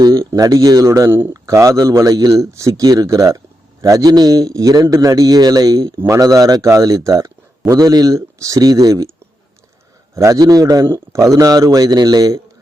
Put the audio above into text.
நடிகைகளுடன் காதல் வலையில் சிக்கியிருக்கிறார். ரஜினி 2 நடிகைகளை மனதார காதலித்தார். முதலில் ஸ்ரீதேவி. ரஜினியுடன் 16 வயதினிலே.